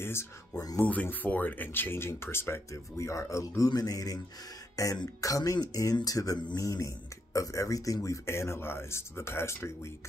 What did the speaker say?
We're moving forward and changing perspective. We are illuminating and coming into the meaning of everything we've analyzed the past 3 weeks.